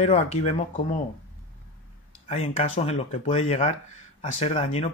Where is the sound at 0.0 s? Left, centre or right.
Centre.